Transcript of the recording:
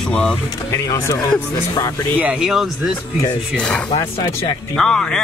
Love. And he also owns this property. Yeah, he owns this piece of shit. Last I checked, people.